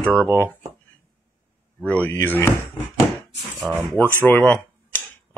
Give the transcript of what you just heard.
Durable, really easy. Works really well.